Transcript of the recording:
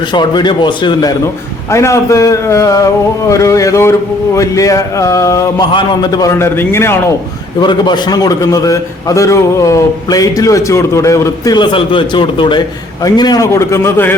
Short video post ചെയ്തിട്ടുണ്ടായിരുന്നു. അതിനകത്ത് ഏതോ ഒരു വലിയ മഹാൻ വന്നിട്ട് പറഞ്ഞിട്ടുണ്ടായിരുന്നു, ഇങ്ങനെയാണോ ഇവർക്ക് ഭക്ഷണം കൊടുക്കുന്നത്, അതൊരു പ്ലേറ്റിൽ വെച്ച് കൊടുത്തൂടെ, വൃത്തിയുള്ള സ്ഥലത്ത് വെച്ച് കൊടുത്തൂടെ, അങ്ങനെയാണോ കൊടുക്കുന്നത്?